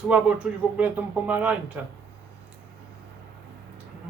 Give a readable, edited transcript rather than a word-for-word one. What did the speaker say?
Słabo czuć w ogóle tą pomarańczę.